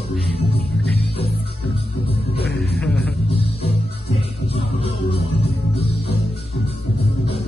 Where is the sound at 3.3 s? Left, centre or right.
Left.